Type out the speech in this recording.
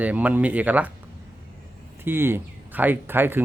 มันมีเอกลักษณ์ ที่คล้ายคลึง